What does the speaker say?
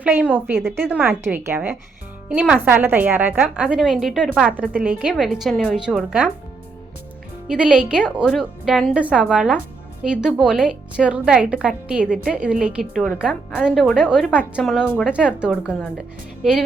Flame off ചെയ്തിട്ട് ഇത് മാറ്റി വയ്ക്കാവേ. ഇനി മസാല തയ്യാറാക്കാം. അതിന് വേണ്ടിയിട്ട് ഒരു പാത്രത്തിലേക്ക് വെളിച്ചെണ്ണ ഒഴിച്ച് കൊടുക്കാം. ഇതിലേക്ക് ഒരു 2 സവാള ഇതുപോലെ ചെറുതായിട്ട് കട്ട് ചെയ്തിട്ട് ഇതിലേക്ക് ഇട്ട് കൊടുക്കാം. അതിന്റെ കൂടെ ഒരു പച്ചമുളകും കൂടെ ചേർത്ത് കൊടുക്കുന്നുണ്ട്.